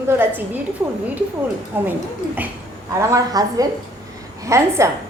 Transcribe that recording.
সুন্দর আছি, beautiful beautiful women. আর আমার হাজব্যান্ড হ্যান্ডসাম।